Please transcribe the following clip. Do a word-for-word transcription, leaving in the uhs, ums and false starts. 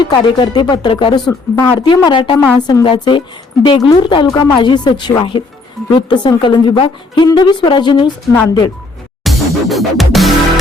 कार्यकर्ते, पत्रकार असून भारतीय मराठा महासंघाचे देगलूर तालुका माजी सचिव आहेत. वृत्तसंकलन विभाग, हिंदवी स्वराज्य न्यूज, नांदेड.